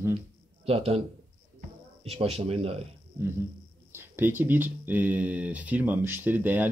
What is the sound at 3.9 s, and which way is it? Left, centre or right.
Speech, centre.